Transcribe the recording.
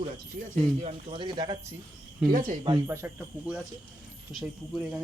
আছে, ঠিক আছে, এই যে আমি তোমাদেরকে দেখাচ্ছি, ঠিক আছে, এই বাড়ির পাশে একটা পুকুর আছে, তো সেই পুকুর এখানে।